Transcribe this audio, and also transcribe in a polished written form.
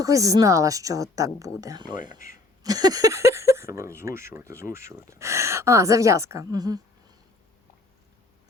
Чогось знала, що от так буде. Ну як ж. Треба згущувати, згущувати. А, зав'язка. Угу.